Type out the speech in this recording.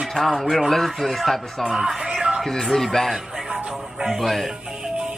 Town, we don't listen to this type of song because it's really bad. But.